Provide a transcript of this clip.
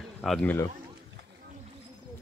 आदमी लोग।